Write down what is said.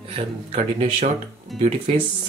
And continuous shot, beauty face.